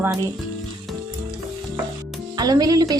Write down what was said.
అల్లం వెల్లుల్లి పేస్ట్.